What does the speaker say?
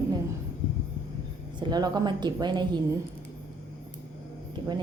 นึง เสร็จแล้วเราก็มาเก็บไว้ในหิน เก็บไว้ใน